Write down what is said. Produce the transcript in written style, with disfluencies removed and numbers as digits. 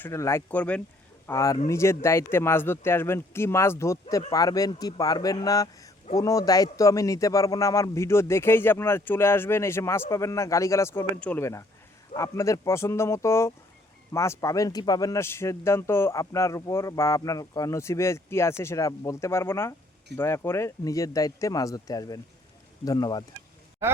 সেটা লাইক করবেন আর নিজের দায়িত্বে মাছ ধরতে আসবেন। কি মাছ ধরতে পারবেন কি পারবেন না কোনো দায়িত্ব আমি নিতে পারবো না। আমার ভিডিও দেখেই যে আপনারা চলে আসবেন, এসে মাছ পাবেন না গালিগালাজ করবেন, চলবে না। আপনাদের পছন্দ মতো মাছ পাবেন কি পাবেন না সিদ্ধান্ত আপনার উপর বা আপনার নসিবে কি আছে সেটা বলতে পারবো না। দয়া করে নিজের দায়িত্বে মাছ ধরতে আসবেন। ধন্যবাদ।